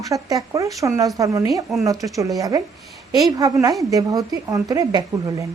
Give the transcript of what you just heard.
ত্যাগ করে সন্ন্যাস ধর্ম নিয়ে অন্যত্র চলে যাবেন, এই ভাবনায় দেবহূতি অন্তরে ব্যাকুল হলেন।